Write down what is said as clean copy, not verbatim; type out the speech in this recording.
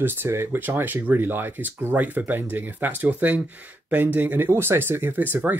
To it, which I actually really like. It's great for bending if that's your thing, bending. And it also, so if it's a very